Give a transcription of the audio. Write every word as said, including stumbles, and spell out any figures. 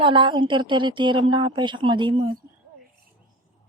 Alaen tirtiritiram lang apay siyak madimot.